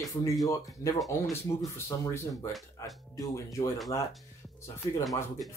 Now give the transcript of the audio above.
From New York. Never owned this movie for some reason, but I do enjoy it a lot. So I figured I might as well get the